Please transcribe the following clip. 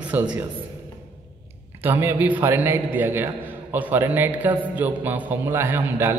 Celsius. तो हमें अभी फ़ारेनहाइट दिया गया और फ़ारेनहाइट का जो फॉर्मूला है हम डाल।